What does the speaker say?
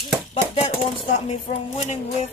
But that won't stop me from winning with.